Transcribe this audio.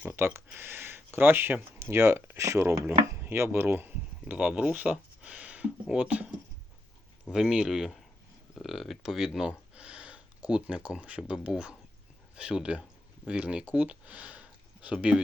Так краще. Я що роблю? Я беру два бруса, от, вимірюю відповідно кутником, щоб був всюди вірний кут. Собі.